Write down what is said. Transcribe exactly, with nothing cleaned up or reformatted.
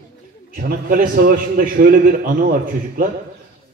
Çanakkale Savaşı'nda şöyle bir anı var çocuklar.